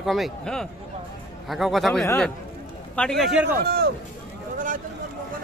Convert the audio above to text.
কমে? হ্যাঁ। হাঁকাও কথা কইছিলেন। পাটি গাছিয়ার কম।